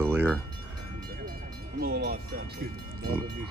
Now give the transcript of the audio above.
Chandelier. I'm a little offset.